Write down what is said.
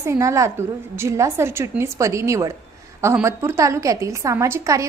सेना लातूर जिल्हा सरचिटणीसपदी निवड. अहमदपूर तालुक्यातील सामाजिक कार्य.